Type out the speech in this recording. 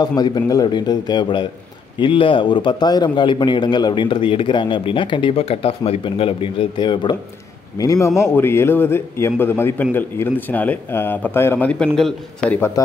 Of மதிப்பெண்கள் அப்படின்றது தேவைப்படாது. இல்லை ஒரு 10,000 காலி பணியிடங்கள் அப்படின்றது எடுக்கிறாங்க அப்படின்னா கண்டிப்பாக கட் ஆஃப் மதிப்பெண்கள் அப்படின்றது தேவைப்படும். மினிமமாக ஒரு 70-80 மதிப்பெண்கள் இருந்துச்சுனாலே 10,000 மதிப்பெண்கள், சாரி.